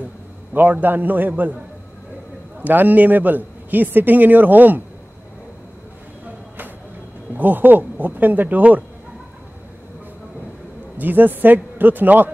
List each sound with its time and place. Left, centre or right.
0.5 s a man's voice: right
2.6 s a man's voice: right
7.3 s a man's voice: right
11.0 s a man's voice: right